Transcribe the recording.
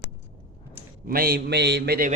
ไม่ได้